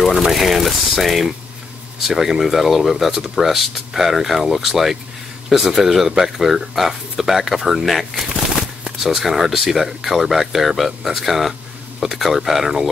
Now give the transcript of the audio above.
Under my hand, it's the same. See if I can move that a little bit, but that's what the breast pattern kind of looks like. It's missing feathers at the back of her neck, so it's kind of hard to see that color back there, but that's kind of what the color pattern will look.